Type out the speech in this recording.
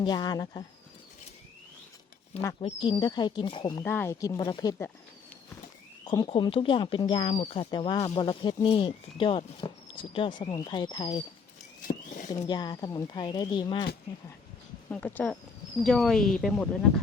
ยานะคะ หมักไว้กินถ้าใครกินขมได้กินบอระเพ็ดอะ ขมๆทุกอย่างเป็นยาหมดค่ะ แต่ว่าบอระเพ็ดนี่สุดยอด สุดยอดสมุนไพรไทย เป็นยาสมุนไพรได้ดีมากนี่ค่ะ มันก็จะย่อยไปหมดเลยนะคะ